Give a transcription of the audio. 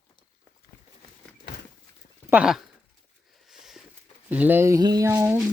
पहा. लहिया.